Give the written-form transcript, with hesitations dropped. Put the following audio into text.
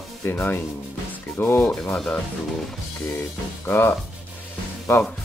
ってないんですけど、まあ、脱獄系とか、まあ、